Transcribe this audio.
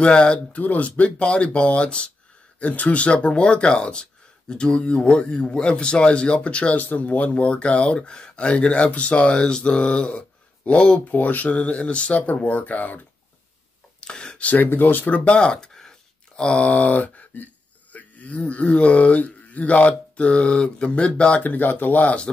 Do those big body parts in two separate workouts. You emphasize the upper chest in one workout, and you're going to emphasize the lower portion in a separate workout. Same thing goes for the back. You got the mid back and you got the lats. The